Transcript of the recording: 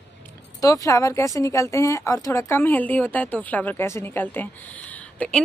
तो फ्लावर कैसे निकलते हैं, और थोड़ा कम हेल्दी होता है तो फ्लावर कैसे निकलते हैं। तो इन